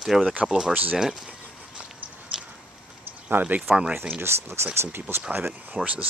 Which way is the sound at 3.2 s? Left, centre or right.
Right.